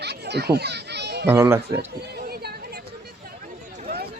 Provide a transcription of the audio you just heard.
তো খুব ভালো লাগছে আর কি।